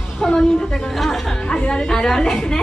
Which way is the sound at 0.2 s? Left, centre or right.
Centre.